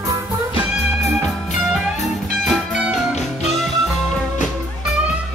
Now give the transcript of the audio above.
(no speech)